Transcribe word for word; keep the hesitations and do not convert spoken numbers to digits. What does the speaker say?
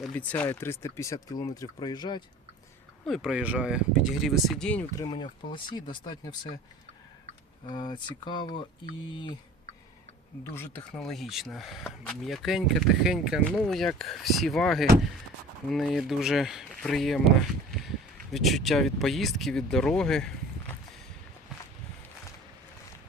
Обіцяє триста п'ятдесят кілометрів проїжджати. Ну і проїжджає. Підігріви сидінь, утримання в полосі, достатньо все е, цікаво і дуже технологічно. М'якеньке, тихеньке, ну, як всі ваги, в неї дуже приємне відчуття від поїздки, від дороги.